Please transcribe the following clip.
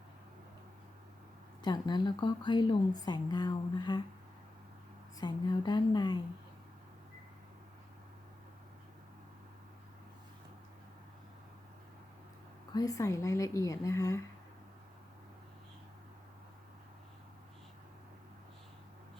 จากนั้นเราก็ค่อยลงแสงเงานะคะ แสงเงาด้านใน ค่อยใส่รายละเอียดนะคะ